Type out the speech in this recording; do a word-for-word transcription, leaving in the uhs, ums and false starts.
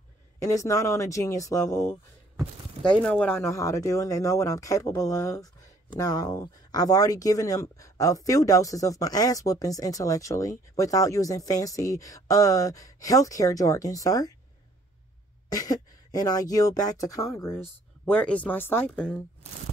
And it's not on a genius level. They know what I know how to do, and they know what I'm capable of. Now, I've already given them a few doses of my ass whoopings intellectually without using fancy uh healthcare jargon, sir. And I yield back to Congress. Where is my stipend?